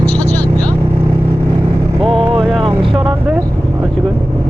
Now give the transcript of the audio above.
차지 않냐? 뭐 그냥 시원한데? 아직은.